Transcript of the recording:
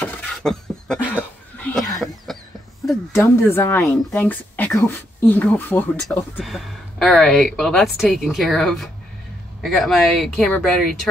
Oh, man. What a dumb design. Thanks, EcoFlow Delta. All right, well, that's taken care of. I got my camera battery